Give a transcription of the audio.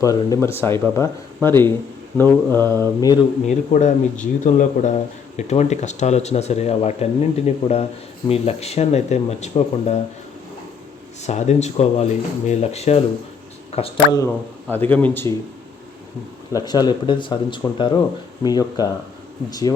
అండి మరి సాయిబాబా. మరి మీరు కూడా మీ జీవితంలో కూడా ఎటువంటి కష్టాలు వచ్చినా సరే వాటన్నింటినీ కూడా మీ లక్ష్యాన్ని అయితే మర్చిపోకుండా సాధించుకోవాలి. మీ లక్ష్యాలు కష్టాలను అధిగమించి లక్ష్యాలు ఎప్పుడైతే సాధించుకుంటారో మీ యొక్క.